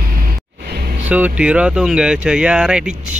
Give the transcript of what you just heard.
Sudiro Tunggajaya Redich.